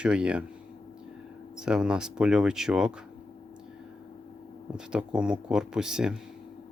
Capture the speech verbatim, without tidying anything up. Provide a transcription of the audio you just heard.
Що є? Це в нас польовичок. От в такому корпусі.